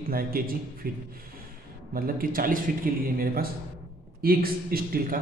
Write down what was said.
इतना है kg feet, मतलब कि 40 फीट के लिए मेरे पास एक स्टील का।